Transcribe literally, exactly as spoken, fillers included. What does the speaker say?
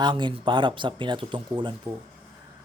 Hangin paharap sa pinatutungkulan po.